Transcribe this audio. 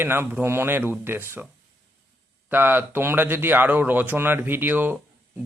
না ভ্রমণের উদ্দেশ্য। তা তোমরা যদি আরও রচনার ভিডিও।